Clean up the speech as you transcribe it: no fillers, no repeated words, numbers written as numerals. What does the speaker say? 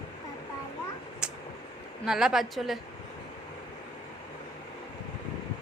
நல்லா பார்த்து சொல்லு.